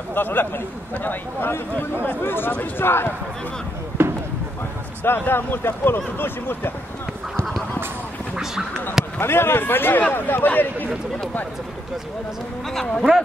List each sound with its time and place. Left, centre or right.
0.1 s a man's voice: left
4.0 s basketball bounce: right
5.0 s speech: left
9.2 s speech: left
12.7 s speech: centre